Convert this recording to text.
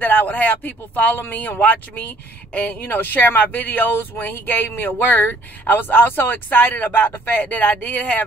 That I would have people follow me and watch me and, you know, share my videos when he gave me a word. I was also excited about the fact that I did have